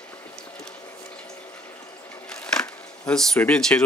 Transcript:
它随便切就。